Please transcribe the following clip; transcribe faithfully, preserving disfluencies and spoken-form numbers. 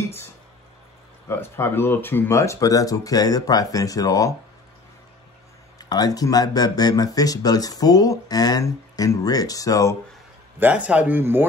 Uh, it's probably a little too much, but that's okay. They'll probably finish it all. I like to keep my, my fish bellies full and enriched. So that's how I do more.